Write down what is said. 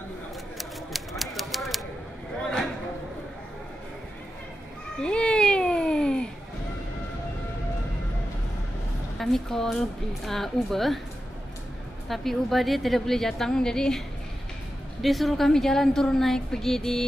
Yeay. Kami call Uber, tapi Uber dia tidak boleh datang, jadi dia suruh kami jalan turun naik pergi di.